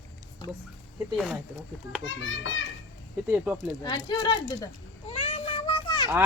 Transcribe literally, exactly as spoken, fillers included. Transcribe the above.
बस इथे ये, नाही तर ओके, टोपले इथे ये, टोपले. ठेव राज.